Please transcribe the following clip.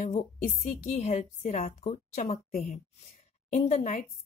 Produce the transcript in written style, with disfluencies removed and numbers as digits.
वो इसी की हेल्प से रात को चमकते हैं। In the night.